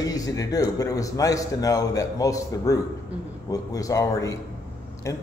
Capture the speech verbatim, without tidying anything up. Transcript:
Easy to do, but it was nice to know that most of the route Mm-hmm. w- was already in.